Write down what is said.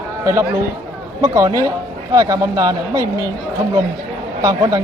ไปรับรู้ เมื่อก่อนนี้ข้าราชการบำนาญเนี่ยไม่มีชมรมต่างคนต่าง